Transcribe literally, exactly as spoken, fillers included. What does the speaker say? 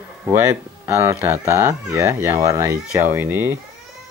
Wipe all data ya, yang warna hijau ini.